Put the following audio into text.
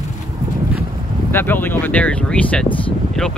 That building over there is recent. It opened